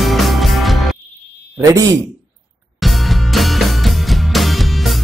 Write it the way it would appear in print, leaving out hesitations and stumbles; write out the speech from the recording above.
Ready.